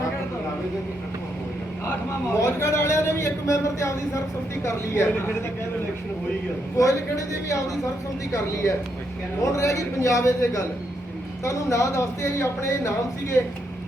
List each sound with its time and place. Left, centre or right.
2.3 s a man's voice: left
4.6 s speech: left
6.7 s a man's voice: left
9.4 s a man's voice: left